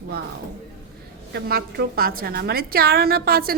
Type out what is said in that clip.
Wow, এটা মাত্র 5 আনা, মানে 4 আনা 5 আনা।